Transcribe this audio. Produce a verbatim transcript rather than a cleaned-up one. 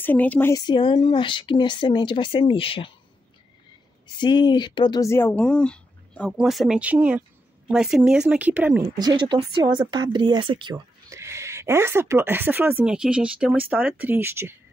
Semente, mas esse ano acho que minha semente vai ser micha. Se produzir algum, alguma sementinha, vai ser mesmo aqui pra mim. Gente, eu tô ansiosa pra abrir essa aqui, ó. Essa, essa florzinha aqui, gente, tem uma história triste.